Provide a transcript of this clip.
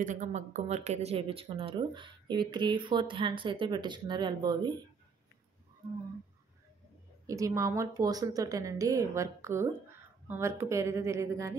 విధంగా మగ్గం వర్క్ అయితే చేయించుకున్నారు. ఇవి 3/4 హ్యాండ్స్ అయితే పెట్టించుకున్నారు ఎల్బోవి. ఇది మామూలు పూసలతోటేనండి వర్క్. వర్క్ పేరైతే తెలియదు కానీ.